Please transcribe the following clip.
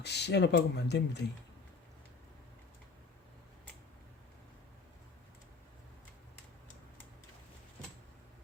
쎄로 박으면 안 됩니다.